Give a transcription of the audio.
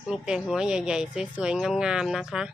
มีแต่หัวใหญ่ๆ สวยๆ งามๆ นะคะ